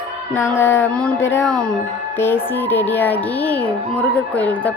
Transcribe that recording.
நாங்கள் 3 பேரும் பேசி ரெடியாகி முருகர் கோயிலுக்கு தான்.